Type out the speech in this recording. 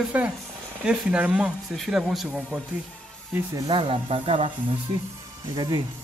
Faire. Et finalement, ces filles-là vont se rencontrer. Et c'est là la bagarre va commencer. Regardez.